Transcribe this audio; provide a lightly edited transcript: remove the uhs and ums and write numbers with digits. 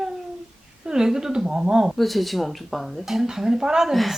애기들도 많아. 근데 쟤 지금 엄청 빠는데? 쟤는 당연히 빨아야 되는.